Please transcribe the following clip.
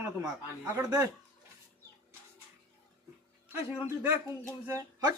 না তোমার। আগর দে। এই সেখান থেকে দে, কম কমছে। হাট।